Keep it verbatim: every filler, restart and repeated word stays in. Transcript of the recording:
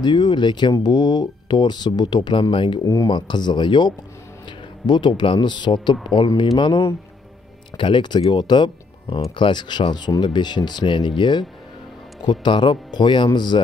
Lekin bu to'g'risi bu to'plam menga umuman qizig'i yo'q. Bu to'plamni sotib olmaymanu, kolleksiyaga o'tib, klassik shansonni beshinchi слоениga ko'tarib qo'yamiz.